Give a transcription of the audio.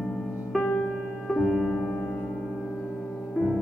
(no speech)